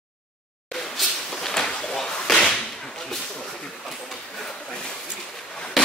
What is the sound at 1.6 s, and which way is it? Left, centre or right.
Whip, centre.